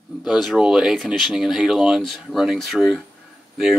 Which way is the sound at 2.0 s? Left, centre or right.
Centre.